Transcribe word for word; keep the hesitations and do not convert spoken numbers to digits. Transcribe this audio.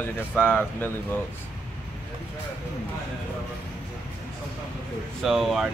hundred five millivolts. So our